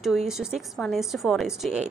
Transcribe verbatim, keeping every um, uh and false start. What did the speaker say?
Two is to six, one is to four is to eight.